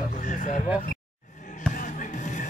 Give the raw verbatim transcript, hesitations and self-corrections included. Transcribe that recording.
Servo.